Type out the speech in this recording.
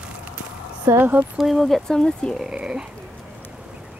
So hopefully we'll get some this year.